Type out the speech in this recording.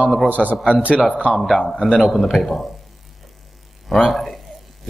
On the Prophet until I've calmed down and then open the paper. Alright?